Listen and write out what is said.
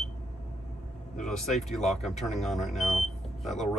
There's a safety lock I'm turning on right now. That little